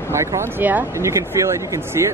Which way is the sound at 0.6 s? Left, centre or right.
Right.